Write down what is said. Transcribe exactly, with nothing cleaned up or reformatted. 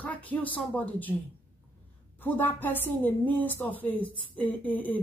Can't kill somebody dream. Put that person in the midst of a, a, a, a.